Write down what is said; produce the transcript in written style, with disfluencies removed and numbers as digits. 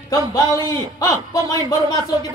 Kembali pemain baru masuk kita.